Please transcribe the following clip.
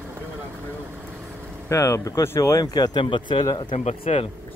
כן, בקושי רואים כי אתם בצל, אתם בצל.